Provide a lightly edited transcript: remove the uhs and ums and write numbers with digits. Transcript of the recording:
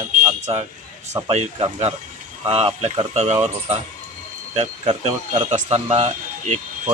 आमचा सफाई कामगार हा आपल्या कर्तव्यावर होता. त्या कर्तव्य करत असताना एक.